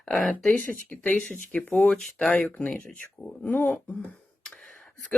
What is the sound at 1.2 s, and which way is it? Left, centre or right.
Speech, left.